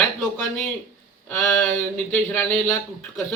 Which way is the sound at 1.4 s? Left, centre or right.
Centre.